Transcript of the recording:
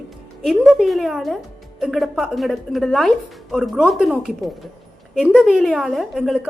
எந்த வேலையால் எங்களோட லைஃப் ஒரு க்ரோத்தை நோக்கி போகுது, எந்த வேலையால் எங்களுக்கு.